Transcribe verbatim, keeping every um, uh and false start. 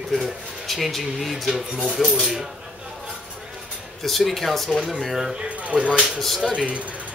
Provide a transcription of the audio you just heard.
The changing needs of mobility. The City Council and the mayor would like to study.